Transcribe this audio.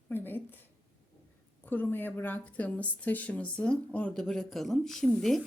Evet. Kurumaya bıraktığımız taşımızı orada bırakalım. Şimdi